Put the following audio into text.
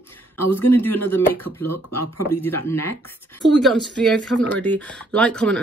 I was going to do another makeup look, but I'll probably do that next. Before we get onto the video, if you haven't already, like, comment.